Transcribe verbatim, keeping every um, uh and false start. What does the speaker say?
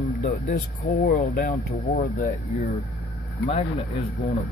The, this coil down to where that your magnet is gonna